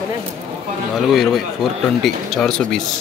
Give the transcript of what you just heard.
420, 420, 420.